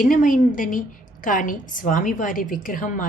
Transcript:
భిన్నమైందని, కానీ స్వామివారి విగ్రహం.